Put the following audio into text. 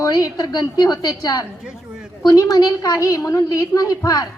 होळी तर गणती होते चार. कुणी म्हणेल काही म्हणून लिहित नाही फार.